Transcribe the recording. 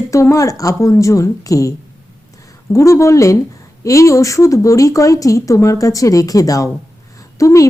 তোমার আপনজন কে? গুরু বললেন, এই ওষুধ বড়ি কয়টি তোমার কাছে রেখে দাও, তুমি।